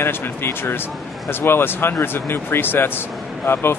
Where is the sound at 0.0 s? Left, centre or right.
Left.